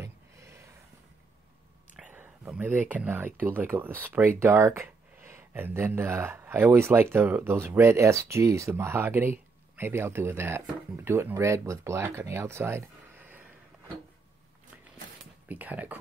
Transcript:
But maybe I can do like a spray dark, and then I always like those red SGs, the mahogany. Maybe I'll do that. Do it in red with black on the outside. Be kind of cool.